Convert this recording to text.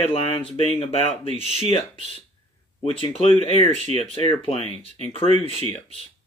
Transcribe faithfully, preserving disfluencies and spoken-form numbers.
Headlines being about the ships, which include airships, airplanes, and cruise ships.